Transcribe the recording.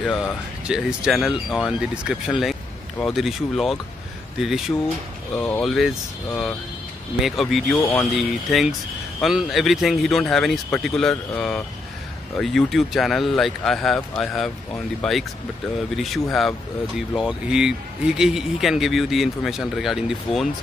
His channel on the description link about the Rishu vlog. The Rishu always make a video on the things, on everything. He don't have any particular YouTube channel like I have. I have on the bikes, but Rishu have the vlog. He can give you the information regarding the phones.